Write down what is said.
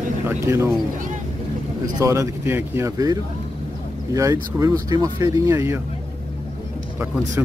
Aqui no restaurante que tem aqui em Aveiro. E aí descobrimos que tem uma feirinha aí, ó. Tá acontecendo.